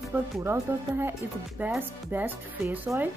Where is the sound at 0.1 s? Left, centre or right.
Right.